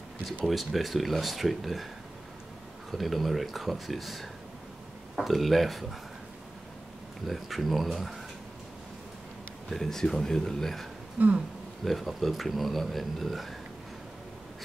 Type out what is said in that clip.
It's always best to illustrate the, according to my records, is the left premolar. You can see from here the left upper premolar and the